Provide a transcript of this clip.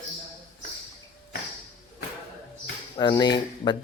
અને બધા.